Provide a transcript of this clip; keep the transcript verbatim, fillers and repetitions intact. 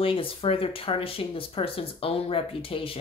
Is further tarnishing this person's own reputation.